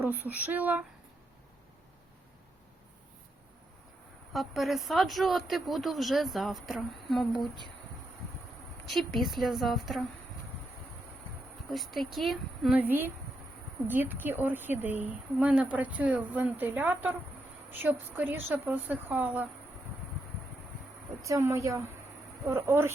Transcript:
Просушила. А пересаджувати буду вже завтра, мабуть, чи післязавтра. Ось такі нові дітки орхідеї. У мене працює вентилятор, щоб скоріше просихала. Оця моя.